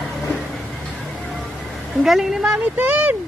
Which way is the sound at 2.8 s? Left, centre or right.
Centre.